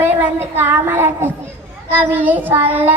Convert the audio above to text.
வந்து காமராஜர் கவிதை சொல்ல.